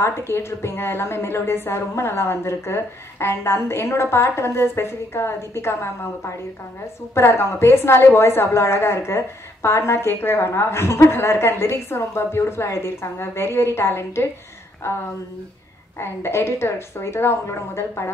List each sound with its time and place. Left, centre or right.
0.0 s a woman's voice: left